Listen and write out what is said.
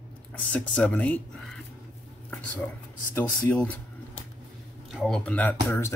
6, 7, 8. So still sealed. I'll open that Thursday.